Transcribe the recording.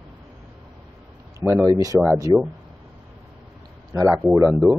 Mwen nan yon emisyon radyo, nan lakou Orlando.